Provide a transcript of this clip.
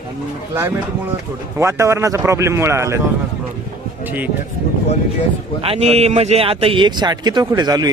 क्लायमेटमुळे थोडं. वातावरणाचा प्रॉब्लेम मुळे आलं. प्रॉब्लेम. ठीक. एक्सपोर्ट क्वालिटी अशी आणि म्हणजे आता 108 किती कुठे चालू आहे?